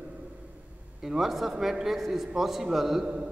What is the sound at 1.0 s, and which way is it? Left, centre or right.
A man's voice, centre.